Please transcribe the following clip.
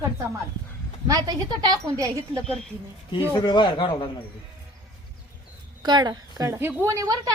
कडचा माल नाही तर हिथं टाकून द्या, हिथलं करते मी. ती सगळं बाहेर काढावं लागणार आहे. काढा काढा. हे गोणीवर.